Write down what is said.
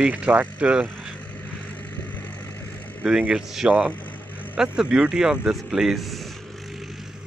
Tractor doing its job. That's the beauty of this place.